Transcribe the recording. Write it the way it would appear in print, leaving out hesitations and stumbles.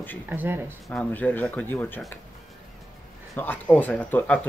A žereš. Áno, žereš ako divočák. No a to, ozaj, a to.